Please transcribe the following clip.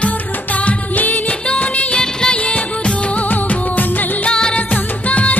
బొర్రుతాడు. ఈనితోని ఎట్ల ఏగుదో ఓ నల్లార సంసారం.